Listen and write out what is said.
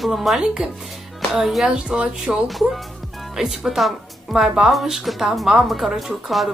Была маленькая, я ждала челку, и типа там моя бабушка, там мама, короче, укладывала.